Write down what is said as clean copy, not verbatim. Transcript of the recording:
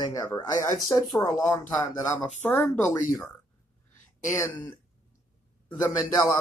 Thing ever. I've said for a long time that I'm a firm believer in the Mandela.